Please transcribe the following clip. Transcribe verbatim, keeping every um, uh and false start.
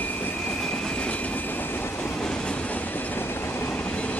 (no speech)